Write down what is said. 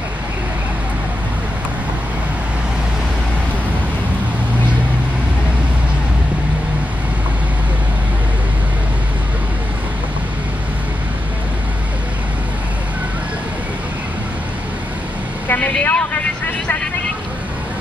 Caméléon, on reste plus statique.